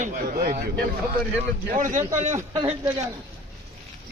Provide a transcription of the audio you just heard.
તો દઈ દ્યો. 1647.